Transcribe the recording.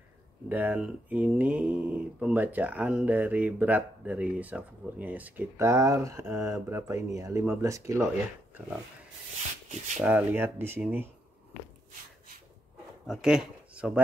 Dan ini pembacaan dari berat dari subwoofernya ya, sekitar berapa ini ya, 15 kilo ya kalau kita lihat di sini. Oke sobat.